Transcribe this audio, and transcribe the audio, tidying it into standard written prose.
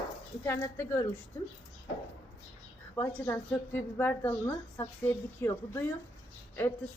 İnternette görmüştüm. Bahçeden söktüğü biber dalını saksıya dikiyor, buduyor. Ertesi